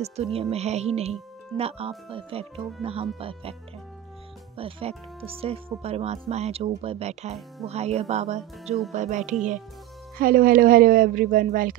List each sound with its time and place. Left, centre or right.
0.0 s speech: right
4.6 s speech: right